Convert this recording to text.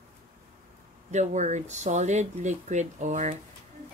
The word solid, liquid, or